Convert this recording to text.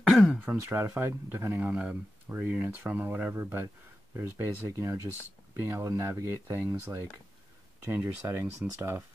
from Stratified, depending on where your unit's from or whatever. But there's basic, you know, just being able to navigate things like change your settings and stuff.